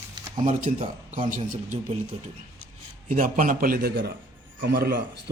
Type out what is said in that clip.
Amarchinta constituency జూపల్లితోటి. ఇది అప్పన్నపల్లి దగ్గర అమరుల.